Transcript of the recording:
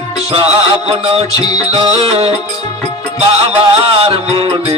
স্বপ্ন ছিল বাবার মনে।